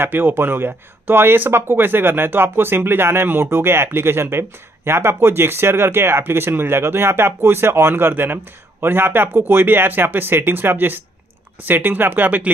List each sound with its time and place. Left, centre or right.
0.0 s speech: right